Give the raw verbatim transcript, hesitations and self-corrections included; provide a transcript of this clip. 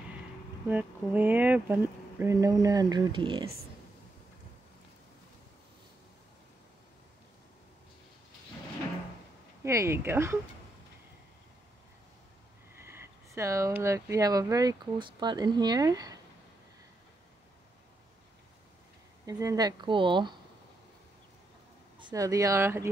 Look where Van Renona and Rudy is. Here you go. So look, we have a very cool spot in here. Isn't that cool? So they are.